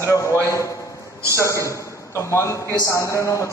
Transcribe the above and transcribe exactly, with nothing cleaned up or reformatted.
હોઈ શકે. તો મંદ કે સાંદ્રનો.